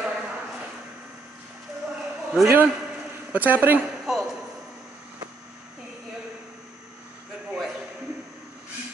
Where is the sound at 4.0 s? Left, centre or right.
Centre.